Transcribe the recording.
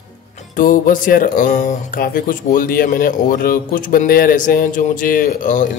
तो बस यार काफ़ी कुछ बोल दिया मैंने। और कुछ बंदे यार ऐसे हैं जो मुझे